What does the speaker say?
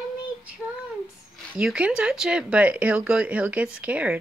You can touch it, but he'll get scared.